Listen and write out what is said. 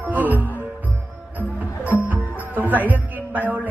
สงสัยจะกินไบโอเล